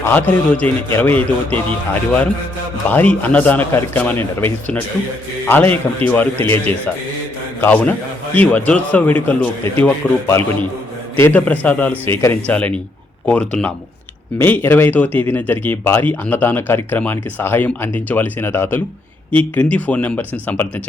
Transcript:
ఆఖరి రోజైన 25వ తేదీ ఆదివారం భారీ అన్నదాన కార్యక్రమాన్ని నిర్వహిస్తున్నట్లు ఆలయ కమిటీ వారు తెలియజేశారు. కావున ఈ వజ్రోత్సవ వేడుకల్లో ప్రతి ఒక్కరూ పాల్గొని తీర్థప్రసాదాలు స్వీకరించాలని కోరుతున్నాము. మే 25వ తేదీన జరిగే భారీ అన్నదాన కార్యక్రమానికి సహాయం అందించవలసిన దాతలు ఈ క్రింది ఫోన్ నెంబర్స్ని సంప్రదించగలరు.